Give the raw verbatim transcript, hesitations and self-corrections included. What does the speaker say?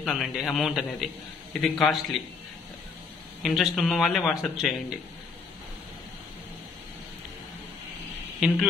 అండి అమౌంట్ అనేది ఇది కాస్ట్లీ. ఇంట్రెస్ట్ ఉన్న వాళ్ళే వాట్సాప్ చేయండి. ఇంక్లూడ్.